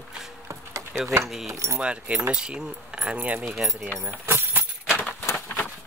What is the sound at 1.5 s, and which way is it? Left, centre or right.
Speech, right.